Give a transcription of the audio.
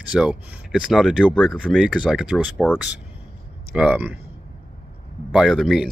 So it's not a deal breaker for me because I can throw sparks by other means.